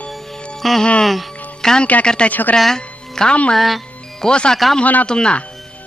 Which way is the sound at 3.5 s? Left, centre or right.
Centre.